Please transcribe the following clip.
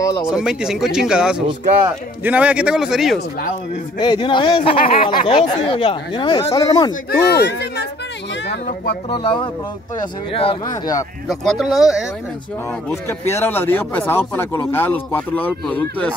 Son 25 chingadazos. Busca. De una vez, aquí tengo los cerillos. De una vez, o a las 12 o ya. De una vez, sale Ramón. Tú. Colocar los cuatro lados del producto y así evitar. Ya. Los cuatro lados, No, busque piedra o ladrillo pesado para colocar a los cuatro lados del producto y así.